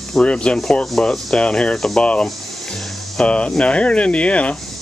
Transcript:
Ribs and pork butts down here at the bottom. Now here in Indiana,